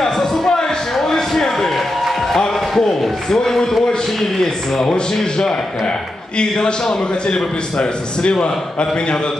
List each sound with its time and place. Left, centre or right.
0.0 s a sound: centre
2.7 s speech: centre
6.3 s a man's voice: left